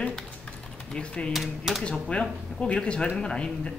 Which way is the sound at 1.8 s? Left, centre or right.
Centre.